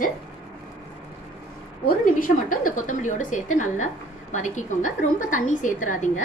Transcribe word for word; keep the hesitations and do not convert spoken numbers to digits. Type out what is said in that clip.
ஒரு நிமிஷம் மட்டும் இந்த கொத்தமல்லியோடு சேர்த்து நல்லா வதக்கிக்கோங்க. ரொம்ப தண்ணி சேர்த்துறாதீங்க.